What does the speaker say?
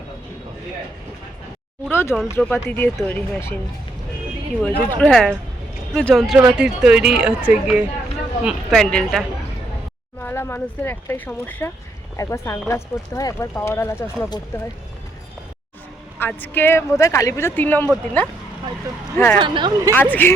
পুরো যন্ত্রপাতি দিয়ে তৈরি মেশিন, কি বলছি, হ্যাঁ পুরো যন্ত্রপাতির তৈরি হচ্ছে গিয়ে প্যান্ডেলটা। মালা মানুষদের একটাই সমস্যা, একবার সানগ্লাস পরতে হয়, একবার পাওয়ারওয়ালা চশমা পরতে হয়। আজকে বোধহয় কালী পুজোর 3 নম্বর দিন না? হয়তো। হ্যাঁ, আজকে।